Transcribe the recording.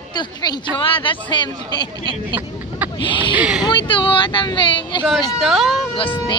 Feijoada sempre. Muito boa também. Gostou? Gostei.